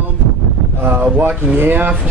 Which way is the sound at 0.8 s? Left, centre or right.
Right.